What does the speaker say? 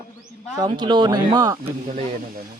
2 กิโลหนึ่งหม้อ ริมทะเลนั่นแหละนะ